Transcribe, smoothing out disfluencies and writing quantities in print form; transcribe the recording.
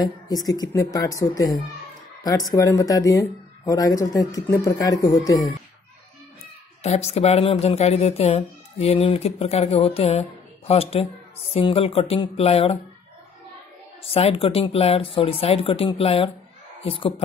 इसके कितने पार्ट्स होते हैं, पार्ट्स के बारे में बता दिए। और आगे चलते हैं कितने प्रकार के होते हैं। टाइप्स के बारे में अब जानकारी देते हैं। ये निम्नलिखित प्रकार के होते हैं। First, single cutting plier, side cutting plier, sorry side cutting plier, इसको।